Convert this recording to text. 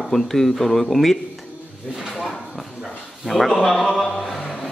Cuốn thư câu đối gỗ mít. Nhà bác.